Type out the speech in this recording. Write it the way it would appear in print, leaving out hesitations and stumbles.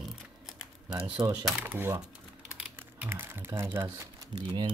难受，想哭啊！啊，来看一下里面。